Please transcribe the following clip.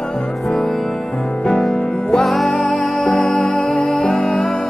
For you. Wild.